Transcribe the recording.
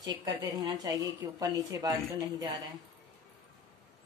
Check करते रहना चाहिए कि ऊपर नीचे बाल तो नहीं जा रहे हैं।